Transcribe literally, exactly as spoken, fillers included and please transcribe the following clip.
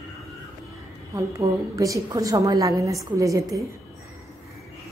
অল্প বেশিক্ষণ সময় লাগে না স্কুলে যেতে।